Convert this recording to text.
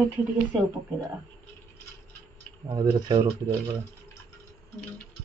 ଏଠି ଟିକେ ସେଉ ପକେଇଦେବା। ଆଗରେ ସେଉ ରଖିଦେବେ ପୁରା।